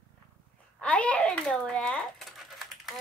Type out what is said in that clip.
I didn't know that.